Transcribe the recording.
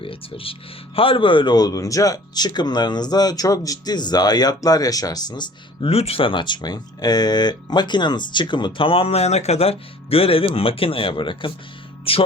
Verir. Hal böyle olunca çıkımlarınızda çok ciddi zayiatlar yaşarsınız. Lütfen açmayın. Makineniz çıkımı tamamlayana kadar görevi makineye bırakın. Çok